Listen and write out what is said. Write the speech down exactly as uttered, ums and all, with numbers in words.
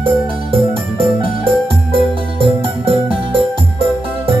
(no speech)